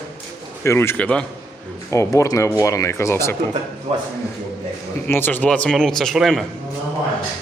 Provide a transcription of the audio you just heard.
І ручки, да? О, борт не обварений, казав все. 20 минут його, блядь. Ну це ж 20 минут, це ж время. Ну нормально.